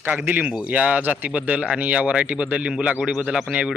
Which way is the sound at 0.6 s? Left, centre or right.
Right.